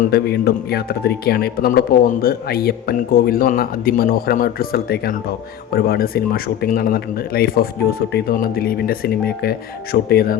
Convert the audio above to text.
വീണ്ടും യാത്ര തിരിക്കുകയാണ്. ഇപ്പോൾ നമ്മൾ പോകുന്നത് അയ്യപ്പൻ കോവിൽ എന്ന് പറഞ്ഞാൽ അതിമനോഹരമായിട്ടൊരു സ്ഥലത്തേക്കാണ് കേട്ടോ. ഒരുപാട് സിനിമ ഷൂട്ടിംഗ് നടന്നിട്ടുണ്ട്. ലൈഫ് ഓഫ് ജോസൂട്ടി എന്ന് പറഞ്ഞ ദിലീപിന്റെ സിനിമയൊക്കെ ഷൂട്ട് ചെയ്ത.